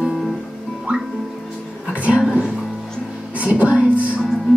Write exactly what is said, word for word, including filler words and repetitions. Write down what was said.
Октябрь слипается.